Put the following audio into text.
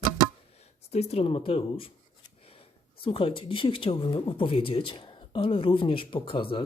Z tej strony Mateusz. Słuchajcie, dzisiaj chciałbym wam opowiedzieć, ale również pokazać.